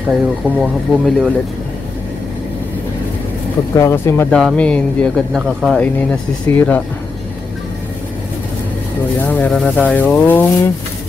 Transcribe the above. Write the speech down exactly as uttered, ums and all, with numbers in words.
Tayo kumuha, bumili ulit. Pagka kasi madami, hindi agad nakakain, eh, nasisira. So ayan, meron na tayong